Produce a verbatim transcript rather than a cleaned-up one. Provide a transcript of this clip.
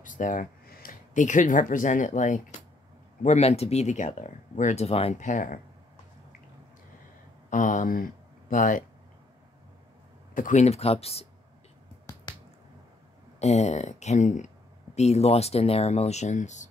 There. They could represent it like we're meant to be together. We're a divine pair. Um, but the Queen of Cups uh, can be lost in their emotions.